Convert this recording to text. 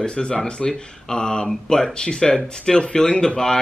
Choices, honestly. But she said, still feeling the vibe.